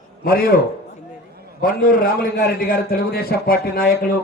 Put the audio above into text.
మరియు బన్నూరు రామలింగారెడ్డి గారు తెలుగుదేశం పార్టీ నాయకులు.